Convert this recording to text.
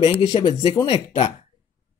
Bank হিসেবে যে কোনো একটা।